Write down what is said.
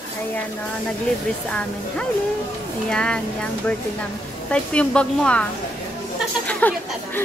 Ayan, no, naglibre sa amin. Hi, Lynn! Ayan, yung birthday namin. Type ko yung bag mo, ah.